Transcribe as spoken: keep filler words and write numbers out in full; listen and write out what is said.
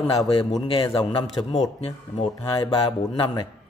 Nào về muốn nghe dòng năm chấm một nhé, một hai ba bốn năm này.